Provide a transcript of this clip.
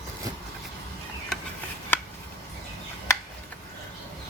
(no speech)